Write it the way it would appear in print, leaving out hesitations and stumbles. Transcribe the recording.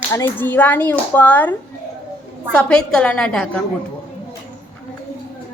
અને જીવાની ઉપર સફેદ કલરના ઢાંકણ ગોઠવો.